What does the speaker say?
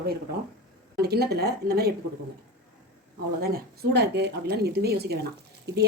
இருக்கட்டும். அந்த கிண்ணத்தில் இந்த மாதிரி எடுத்து போட்டுக்கோங்க. அவ்வளோதாங்க. சூடாக இருக்குது அப்படிலாம் நீங்கள் எதுவுமே யோசிக்க வேணாம். இப்படியே.